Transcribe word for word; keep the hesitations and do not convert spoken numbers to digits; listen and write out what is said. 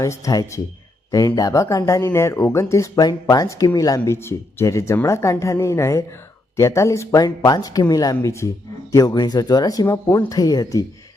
થાય છે. તેની ડાબા કાંઠાની નહેર ઓગણત્રીસ પોઈન્ટ પાંચ કિમી લાંબી છે, જ્યારે જમણા કાંઠાની નહેર તેતાલીસ પોઈન્ટ પાંચ કિમી લાંબી છે. તે ઓગણીસો ચોરાસીમાં પૂર્ણ થઈ હતી.